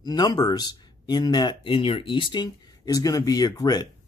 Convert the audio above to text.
Numbers in your easting is going to be your grid.